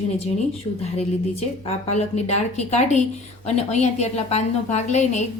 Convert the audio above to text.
ઝીણી ઝીણી સુધારી લીધી છે. આ પાલકની ડાળખી કાઢી અને અહીંયાથી આટલા પાનનો ભાગ લઈને એક